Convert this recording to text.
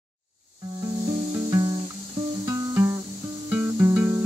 (no speech)